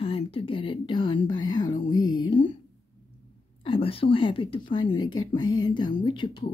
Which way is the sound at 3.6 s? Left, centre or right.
Left.